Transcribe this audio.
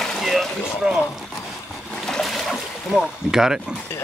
Yeah, he's strong. Come on. You got it?